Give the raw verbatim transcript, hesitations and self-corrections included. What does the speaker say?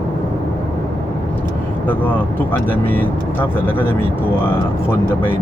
แล้วก็ทุกอันจะมีถ้าเสร็จแล้วก็จะมีตัวคนจะไป